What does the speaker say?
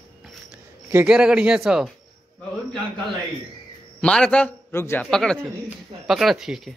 के रगड़ी है सब? बहुत डांका लाई। मारा था, रुक जा, पकड़ थी के।